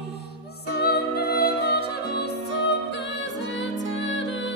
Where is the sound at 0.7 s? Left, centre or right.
Left.